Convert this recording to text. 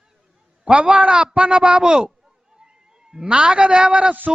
Kovvada Appanna Babu, Nagadevara.